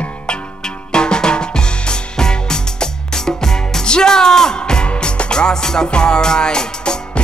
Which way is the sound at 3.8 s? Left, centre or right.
Centre.